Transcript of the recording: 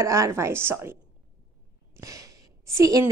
Sorry. See, in